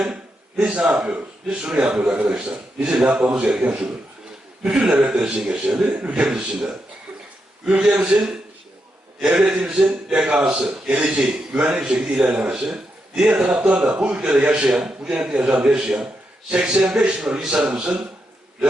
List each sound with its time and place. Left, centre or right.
0.6 s a man's voice: centre
1.7 s a man's voice: right
7.8 s a man's voice: right